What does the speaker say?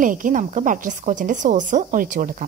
ഇതിലേക്ക് നമുക്ക് butter സ്കോച്ചിന്റെ sauce ഒഴിച്ചു കൊടുക്കാം.